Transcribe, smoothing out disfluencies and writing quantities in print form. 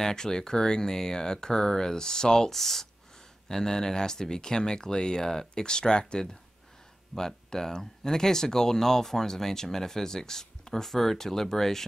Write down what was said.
Naturally occurring, they occur as salts, and then it has to be chemically extracted. But in the case of gold and all forms of ancient metaphysics refer to liberation.